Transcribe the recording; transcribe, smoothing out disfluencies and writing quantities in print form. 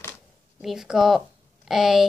We've got a